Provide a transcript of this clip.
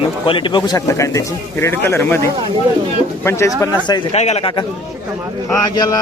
Quality बघू शकता कांद्याची, रेड कलर मध्ये 45-50 साईज आहे. काय गेला काका? हा गेला.